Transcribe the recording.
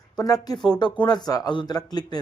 पण नक्की फोटो कुणाचा अजून त्याला क्लिक नाही.